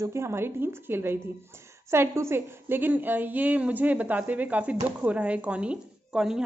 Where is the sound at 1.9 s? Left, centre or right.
Right.